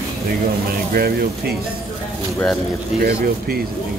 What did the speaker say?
There you go, man. Grab your piece. You grab me a piece. Grab your piece and